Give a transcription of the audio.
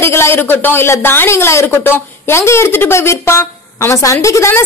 இருக்கட்டும் இல்ல தானியங்களா இருக்கட்டும் எங்க எடுத்துட்டு போய் விற்பான்? அவன் சந்தைக்கு தானே.